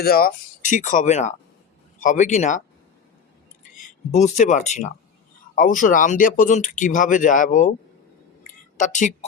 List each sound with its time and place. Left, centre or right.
0.0 s speech: left
4.1 s speech: left
8.8 s speech: left